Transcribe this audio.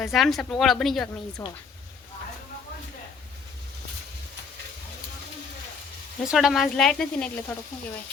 જાણ છે, આપણો ઓળો બની ગયો કે નહીં જોવા. રસોડામાં આજ લાઇટ નથી ને એટલે થોડુંક શું કહેવાય.